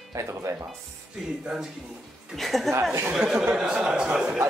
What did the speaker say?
ありがとうございます。ぜひ断食に行ってください。はい。